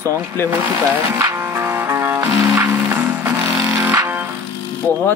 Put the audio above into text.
Song play हो चुका है। बहुत।